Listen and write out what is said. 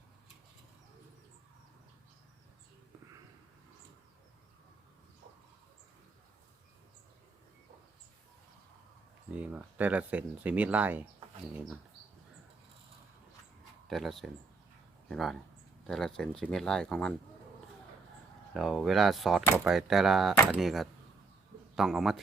นี่ว่าแต่ละเส้นสิมีลายนี่นะ แต่ละเส้น เห็นบ่นี่แต่ละเส้นสิมีลายของมัน เราเวลาสอดเข้าไปแต่ละอันนี้ก็ ต้องเอามา